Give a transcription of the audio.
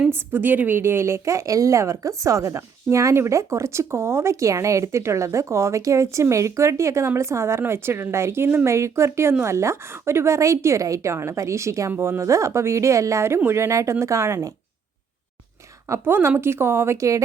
Friends, പുതിയൊരു വീഡിയോയിലേക്ക് എല്ലാവർക്കും സ്വാഗതം. ഞാനിവിടെ കുറച്ച് കോവയ്ക്കയാണ് എടുത്തിട്ടുള്ളത്. കോവയ്ക്ക വെച്ച് മെഴുക്കുവരട്ടിയൊക്കെ നമ്മൾ സാധാരണ വെച്ചിട്ടുണ്ടായിരിക്കും. ഇന്ന് മെഴുക്കുവരട്ടിയൊന്നുമല്ല, ഒരു വെറൈറ്റി ഒരു ഐറ്റമാണ് പരീക്ഷിക്കാൻ പോകുന്നത്. അപ്പോൾ വീഡിയോ എല്ലാവരും മുഴുവനായിട്ടൊന്ന് കാണണേ. അപ്പോൾ നമുക്ക് ഈ കോവയ്ക്കയുടെ